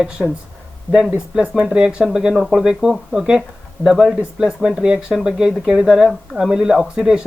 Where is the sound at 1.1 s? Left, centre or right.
Centre.